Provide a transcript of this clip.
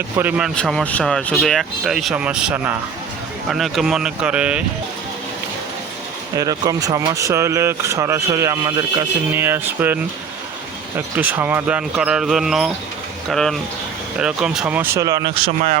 পরিমাণ সমস্যা হয়, শুধু একটাই সমস্যা না। অনেকে মনে করে এরকম সমস্যা হলে সরাসরি আমাদের কাছে নিয়ে আসবেন একটু সমাধান করার জন্য, কারণ এরকম সমস্যা হলে অনেক সময়।